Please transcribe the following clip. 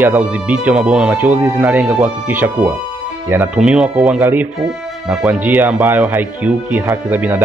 Za udhibiti wa mabomu ya machozi zinalenga kuhakikisha kuwa yanatumiwa kwa uangalifu na kwa njia ambayo haikiuki haki za binadamu.